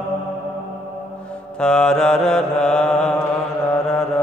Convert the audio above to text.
Ta ra ra ra ra ra.